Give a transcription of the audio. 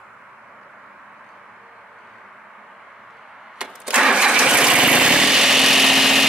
(no speech)